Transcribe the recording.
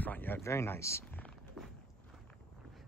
Front yard, very nice.